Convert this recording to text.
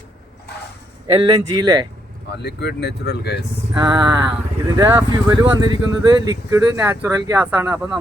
LNG അല്ലേ? Liquid natural gas. ആ, ഇതിന്റെ ഫ്യൂവൽ വന്നിരിക്കുന്നത് liquid natural gas ആണ്. അപ്പൊ.